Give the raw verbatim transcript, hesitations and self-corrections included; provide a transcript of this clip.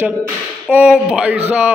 चल। ओ भाई साहब।